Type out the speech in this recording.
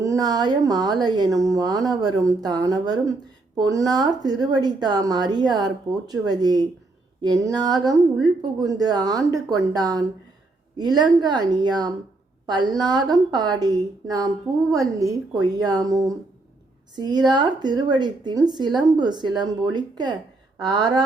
உன்னாய மாலையெனும் வானவரும் தானவரும் பொன்னார் திருவடி தாம் அறியார் போற்றுவதே. என்னாகம் உள்புகுந்து ஆண்டு கொண்டான் இலங்க அணியாம் பல்நாகம் பாடி நாம் பூவல்லி கொய்யாமோம். சீரார் திருவடித்தின் சிலம்பு சிலம்பொலிக்க ஆரா.